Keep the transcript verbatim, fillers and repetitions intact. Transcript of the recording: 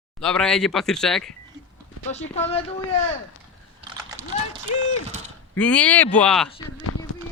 Dobra, jedzie Patryczek. To się kameruje! Leci! Nie, nie, nie, bła! To się wy- nie.